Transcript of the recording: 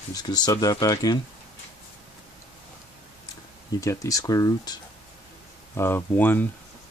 I'm just going to sub that back in. You get the square root of 1.